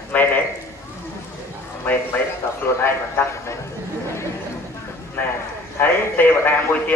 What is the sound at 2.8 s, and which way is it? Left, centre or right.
Speech, left.